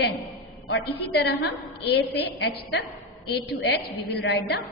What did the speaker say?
10। और इसी तरह हम A से H तक, A to H we will write the